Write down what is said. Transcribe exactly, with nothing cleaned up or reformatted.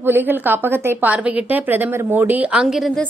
புலிகள் காப்பகத்தை பார்வையிட்ட பிரதமர் மோடி அங்கிருந்து.